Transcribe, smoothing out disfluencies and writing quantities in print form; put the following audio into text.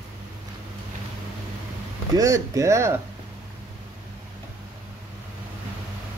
Good girl.